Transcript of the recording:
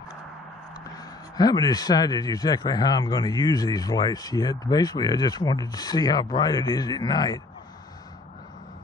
I haven't decided exactly how I'm going to use these lights yet. Basically, I just wanted to see how bright it is at night.